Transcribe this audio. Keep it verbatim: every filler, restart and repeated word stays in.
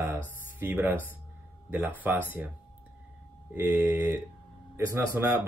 Fibras de la fascia. Eh, es una zona.